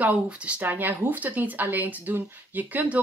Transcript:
Kou hoeft te staan. Jij hoeft het niet alleen te doen. Je kunt door.